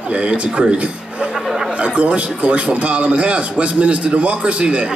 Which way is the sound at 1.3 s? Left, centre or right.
Centre.